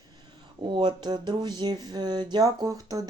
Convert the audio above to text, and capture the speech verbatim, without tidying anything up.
От, друзі, е, дякую, хто.